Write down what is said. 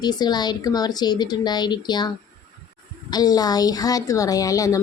ആക്ടിവിറ്റീസുകളായിരിക്കും അവർ ചെയ്തിട്ടുണ്ടായിരിക്കുക? അല്ലായിഹാത്ത് പറയാം അല്ലേ?